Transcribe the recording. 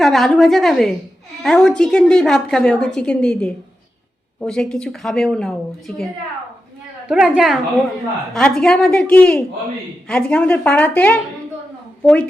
খাবে? আলু ভাজা খাবে? হ্যাঁ, ও চিকেন দিয়েই ভাত খাবে, ওকে চিকেন দিয়ে দে। ও সে কিছু খাবেও না, ও চিকেন। তোরা যা। আজকে আমাদের কি, আজকে আমাদের পাড়াতে।